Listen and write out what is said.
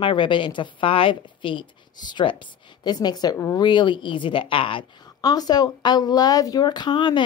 My ribbon into 5 feet strips. This makes it really easy to add. Also, I love your comments.